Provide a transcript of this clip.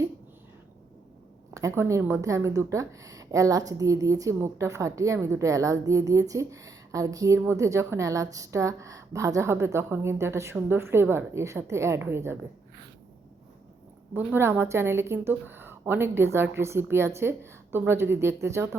এখন এর মধ্যে আমি দুটো এলাচ দিয়ে দিয়েছি, মুখটা ফাটিয়ে আমি দুটো এলাচ দিয়ে দিয়েছি। আর ঘিয়ের মধ্যে যখন এলাচটা ভাজা হবে তখন কিন্তু একটা সুন্দর ফ্লেভার এর সাথে অ্যাড হয়ে যাবে। বন্ধুরা, আমার চ্যানেলে কিন্তু অনেক ডেজার্ট রেসিপি আছে, তোমরা যদি দেখতে চাও।